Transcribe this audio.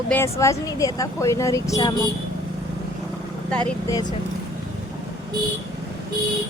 બેસવા જ નહીં દેતા કોઈને રિક્ષામાં, ઉતારી જ દે છે.